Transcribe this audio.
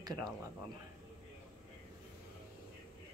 Look at all of them.